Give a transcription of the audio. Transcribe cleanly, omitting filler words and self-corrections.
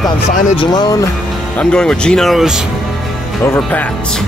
On signage alone, I'm going with Geno's over Pat's.